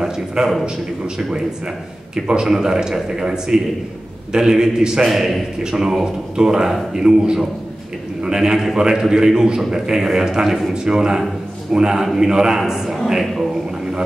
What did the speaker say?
Raggi infrarossi, di conseguenza, che possono dare certe garanzie. Delle 26 che sono tuttora in uso, e non è neanche corretto dire in uso perché in realtà ne funziona una minoranza, ecco, una minoranza.